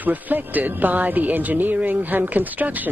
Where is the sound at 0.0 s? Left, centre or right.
Right.